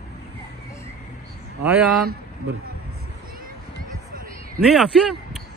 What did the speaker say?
Ayhan. Bır. Ne Afiye?